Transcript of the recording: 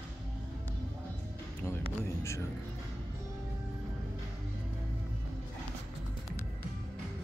Oh, the Oblivion shit.